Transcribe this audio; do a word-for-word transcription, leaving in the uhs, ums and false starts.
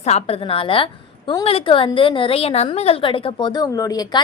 சாப்பிட்றதுனால உங்களுக்கு வந்து நிறைய நன்மைகள் கிடைக்க போது. உங்களுடைய கண்.